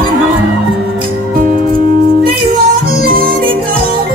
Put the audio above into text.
Home. They won't let it go.